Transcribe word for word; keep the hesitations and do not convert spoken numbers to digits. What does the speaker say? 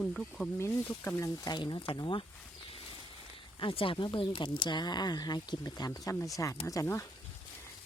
คุณทุกคอมเมนต์ทุกกำลังใจเนาะจ้ะเนาะ อาจารย์มาเบิ่งกันจ้าหากินไปตามธรรมชาติเนาะจ้ะเนาะ